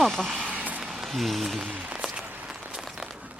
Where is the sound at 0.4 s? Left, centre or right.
Right.